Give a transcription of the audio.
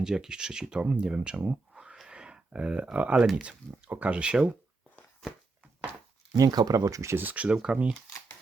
Jakiś trzeci tom, nie wiem czemu. Ale nic, okaże się. Miękka oprawa oczywiście ze skrzydełkami.